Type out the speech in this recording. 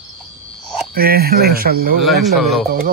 E la inhralh lo. La inhralh lo.